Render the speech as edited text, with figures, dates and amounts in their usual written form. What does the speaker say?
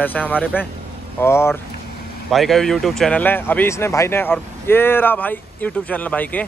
ऐसे हमारे पे, और भाई का भी यूट्यूब चैनल है। अभी इसने भाई ने, और ये रहा भाई यूट्यूब चैनल भाई के।